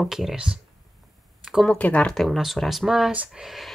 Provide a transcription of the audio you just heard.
Quieres. Cómo quedarte unas horas más.